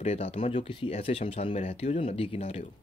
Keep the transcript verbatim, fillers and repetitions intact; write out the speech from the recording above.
प्रेत आत्मा जो किसी ऐसे शमशान में रहती हो जो नदी किनारे हो।